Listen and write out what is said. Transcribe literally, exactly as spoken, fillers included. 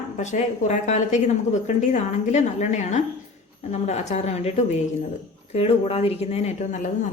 പക്ഷേ കുറേ കാലത്തേക്ക് നമുക്ക് വെക്കേണ്ടതാണെങ്കിൽ നല്ലെണ്ണയാണ് നമ്മുടെ അച്ചാറിന് വേണ്ടിയിട്ട് ഉപയോഗിക്കുന്നത്. കേട് കൂടാതിരിക്കുന്നതിന് ഏറ്റവും നല്ലത്.